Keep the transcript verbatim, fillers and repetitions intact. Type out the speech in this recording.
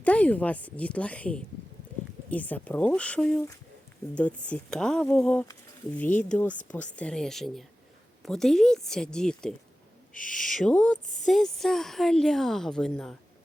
Вітаю вас, дітлахи, і запрошую до цікавого відеоспостереження. Подивіться, діти, що це за галявина?